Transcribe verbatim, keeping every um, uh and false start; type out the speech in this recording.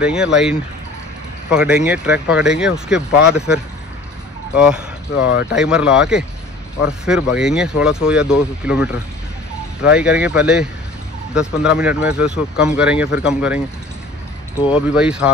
करेंगे, लाइन पकड़ेंगे, ट्रैक पकड़ेंगे, उसके बाद फिर टाइमर लगा के और फिर भगेंगे सोलह सौ या दो किलोमीटर। ट्राई करेंगे पहले दस पंद्रह मिनट में, फिर उसको कम करेंगे, फिर कम करेंगे। तो अभी भाई सात।